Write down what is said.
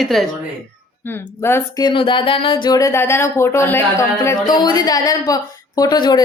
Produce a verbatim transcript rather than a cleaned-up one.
મિત્ર. જોડે. હમ દસ કે નું દાદાના જોડે દાદાનો ફોટો લઈને કમ્પ્લીટ તો સુધી દાદાનો ફોટો જોડે.